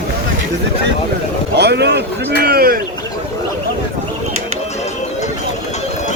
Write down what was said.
Ayran simit.